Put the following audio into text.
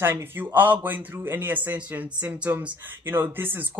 Time if you are going through any ascension symptoms, you know, this is.